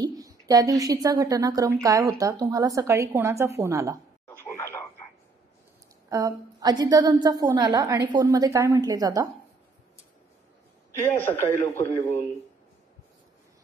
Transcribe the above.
त्या दिवशीचा घटनाक्रम काय होता? तुम्हाला सकाळी कोणाचा फोन आला? फोन आला होता. अजितदादांचा फोन आला आणि फोनमध्ये काय म्हटले दादा? या सकाळी लवकर निघून.